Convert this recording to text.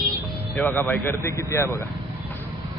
हे बघा भाई, गर्दी किती आहे बघा.